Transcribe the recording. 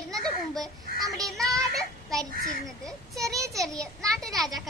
വരുന്നത് മുമ്പ് നമ്മുടെ നാട് ഭരിച്ചിരുന്നത് ചെറിയ ചെറിയ നാട്ടുരാജാക്കന്മാർ.